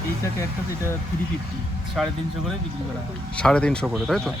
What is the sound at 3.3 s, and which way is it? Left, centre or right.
Speech, centre.